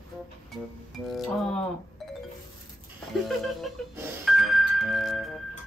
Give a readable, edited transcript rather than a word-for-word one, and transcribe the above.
ああ。